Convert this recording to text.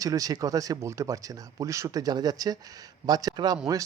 ছিল সে কথা সে বলতে পারছে না। পুলিশ সূত্রে জানা যাচ্ছে, বাচ্চারা মহেশ।